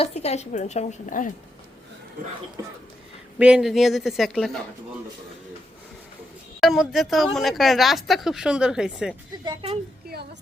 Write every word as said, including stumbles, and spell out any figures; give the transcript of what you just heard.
থেকে এসে পড়েন, সমস্যা না। হ্যাঁ, বিরিয়ানি নিয়ে যেতেছে এক লাখ। তার মধ্যে তো মনে করেন রাস্তা খুব সুন্দর হয়েছে। দেখেন কি অবস্থা।